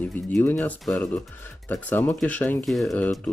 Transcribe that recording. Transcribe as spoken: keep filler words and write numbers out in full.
Відділення, спереду так само кишеньки. Тут.